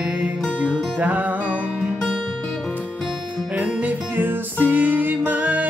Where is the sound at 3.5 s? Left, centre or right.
Centre.